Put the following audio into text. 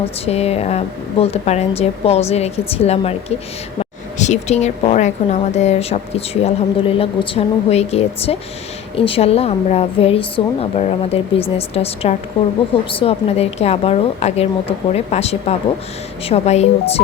হচ্ছে বলতে পারেন যে পজে রেখেছিলাম আর কি। শিফটিংয়ের পর এখন আমাদের সব কিছুই আলহামদুলিল্লাহ গোছানো হয়ে গিয়েছে। ইনশাল্লাহ আমরা ভেরি সুন আবার আমাদের বিজনেসটা স্টার্ট করব। হোপসো আপনাদেরকে আবারও আগের মতো করে পাশে পাবো। সবাই হচ্ছে।